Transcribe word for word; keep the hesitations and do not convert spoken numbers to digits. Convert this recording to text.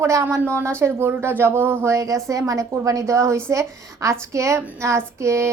পরে আমার ননাসের গরুটা জবাই হয়ে গেছে, মানে কোরবানি দেওয়া হয়েছে আজকে। আজকে।